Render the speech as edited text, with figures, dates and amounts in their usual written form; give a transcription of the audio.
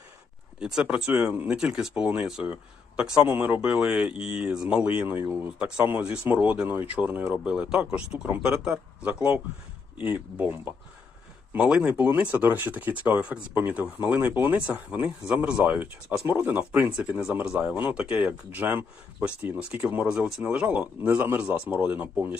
І це працює не тільки з полуницею. Так само ми робили і з малиною, так само зі смородиною чорною робили. Також з цукром перетер, заклав і бомба. Малина і полуниця, до речі, такий цікавий ефект помітив. Малина і полуниця, вони замерзають. А смородина, в принципі, не замерзає. Воно таке, як джем постійно. Скільки в морозилці не лежало, не замерза смородина повністю.